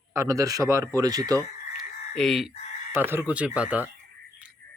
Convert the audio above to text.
আপনাদের সবার পরিচিত এই পাথরকুচি পাতা।